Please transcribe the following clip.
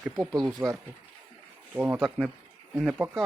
Попелу зверху, то воно так не покаже.